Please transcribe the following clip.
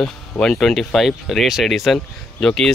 125 race edition, जो कि।